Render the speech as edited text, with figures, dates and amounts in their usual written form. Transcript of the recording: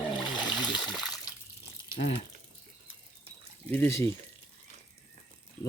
বিদেশি, হ্যাঁ বিদেশি।